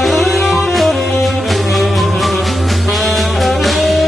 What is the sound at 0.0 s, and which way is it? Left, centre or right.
Music, centre.